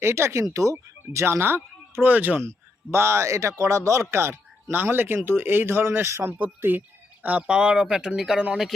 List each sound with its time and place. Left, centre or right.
0.0 s speech: right
2.4 s speech: right
4.1 s speech: right
4.7 s speech: right
6.6 s music: right
7.4 s speech: centre